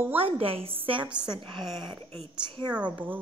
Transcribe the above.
One day, Samson had a terrible